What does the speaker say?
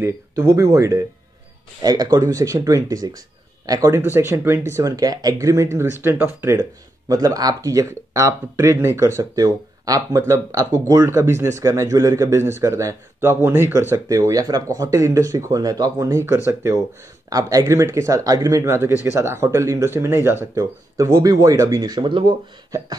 तो वो भी वॉइड है according to section 26। According to section 27 क्या है, agreement in restraint of trade, मतलब आप ट्रेड नहीं कर सकते हो, आप मतलब आपको गोल्ड का बिजनेस करना है, ज्वेलरी का बिजनेस करना है तो आप वो नहीं कर सकते हो, या फिर आपको होटल इंडस्ट्री खोलना है तो आप वो नहीं कर सकते हो, आप एग्रीमेंट के साथ, एग्रीमेंट में आते हो किसके साथ, होटल इंडस्ट्री में नहीं जा सकते हो, तो वो भी वॉइड अब इनिशियो, मतलब वो।